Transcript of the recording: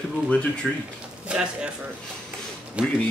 Winter treat. That's effort. We can